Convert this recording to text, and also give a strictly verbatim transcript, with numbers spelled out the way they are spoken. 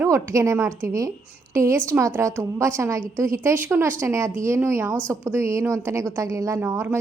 ಒಟ್ಟಿಗೆ ಮಾಡ್ತೀವಿ. ಟೇಸ್ಟ್ ಮಾತ್ರ ತುಂಬ ಚೆನ್ನಾಗಿತ್ತು. ಹಿತೇಶ್ಗೂ ಅಷ್ಟೇ, ಅದೇನು ಯಾವ ಸೊಪ್ಪುದು ಏನು ಅಂತಲೇ ಗೊತ್ತಾಗಲಿಲ್ಲ. ನಾರ್ಮಲ್.